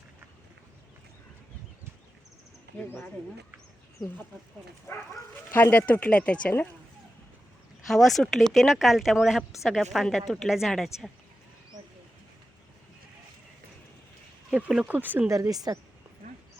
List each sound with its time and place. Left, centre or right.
5.5 s speech: left
7.9 s speech: centre
14.8 s speech: right
15.3 s a woman's voice: right